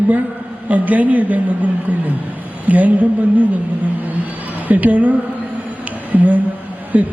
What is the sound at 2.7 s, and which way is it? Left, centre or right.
Speech, right.